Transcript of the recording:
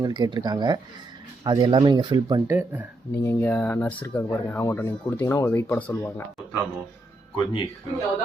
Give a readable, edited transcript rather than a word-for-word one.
கேட்டிருக்காங்க. அது எல்லாமே நீங்கள் ஃபில் பண்ணிட்டு நீங்கள் இங்கே நர்ஸ் இருக்காங்க பாருங்கள், அவங்கள்ட்ட நீங்கள் கொடுத்தீங்கன்னா உங்களை வெயிட் பண்ண சொல்லுவாங்க. Tamo kod njih.